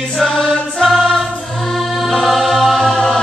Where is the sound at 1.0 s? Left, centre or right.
Centre.